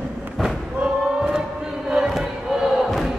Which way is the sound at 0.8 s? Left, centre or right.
Centre.